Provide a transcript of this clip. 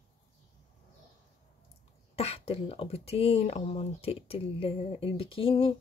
تحت القبطين أو منطقة البكيني.